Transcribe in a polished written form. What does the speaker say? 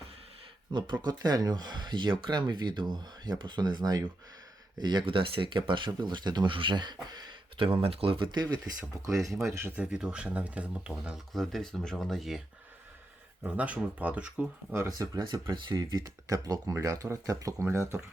Ну, про котельню є окреме відео. Я просто не знаю, як вдасться, яке перше виложити. Я думаю, що вже в той момент, коли ви дивитеся, бо коли я знімаю, то ще це відео ще навіть не змонтоване, але коли ви дивитеся, думаю, що воно є. В нашому випадочку рециркуляція працює від теплоакумулятора. Теплоакумулятор.